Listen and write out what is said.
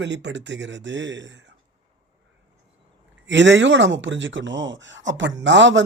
வெளிப்படுத்துகிறது. இதையும் நம்ம புரிஞ்சுக்கணும். அப்ப நான்